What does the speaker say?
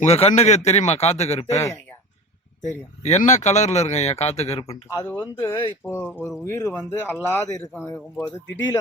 உங்க கண்ணுக்கு தெரியுமா காத்து கருப்பு? தெரியும் ஐயா, தெரியும். என்ன கலர்ல இருக்கு ஐயா காத்து கருப்புன்றது? அது வந்து இப்போ ஒரு உயிர் வந்து அல்லாத இருக்கும்போது திடீர்னு.